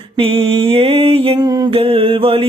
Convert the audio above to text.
நீயே எங்கள் வழி.